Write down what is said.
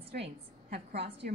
Constraints have crossed your